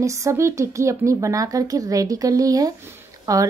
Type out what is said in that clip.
सभी टिक्की अपनी बना करके रेडी कर ली है और।